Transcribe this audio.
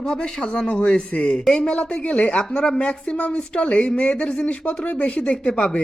ভাবে সাজানো হয়েছে। এই মেলাতে গেলে আপনারা ম্যাক্সিমাম স্টলেই মেয়েদের জিনিসপত্রই বেশি দেখতে পাবেন।